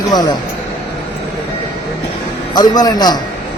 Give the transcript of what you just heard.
மேல, அதுக்கு மேல என்ன?